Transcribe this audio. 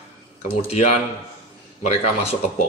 Kemudian mereka masuk ke box.